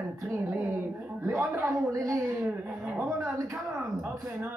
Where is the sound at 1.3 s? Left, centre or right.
Right.